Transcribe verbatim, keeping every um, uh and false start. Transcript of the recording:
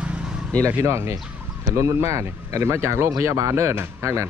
นี่แหละพี่น้องนี่ถนนมันมานี่อันนี้มาจากโรงพยาบาลเด้อนะทางนั้น